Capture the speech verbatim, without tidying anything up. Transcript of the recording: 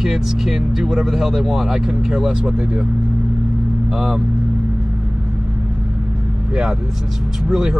Kids can do whatever the hell they want. I couldn't care less what they do. Um, yeah, this is it's really hurting.